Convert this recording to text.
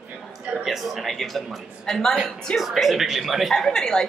Yes, and I give them money. And money, too. Specifically money. Everybody likes.